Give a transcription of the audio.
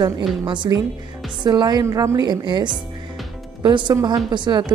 Dan Eli Mazlin, selain Ramli MS, persembahan peserta.